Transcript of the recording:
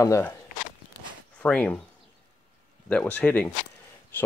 On the frame that was hitting. So.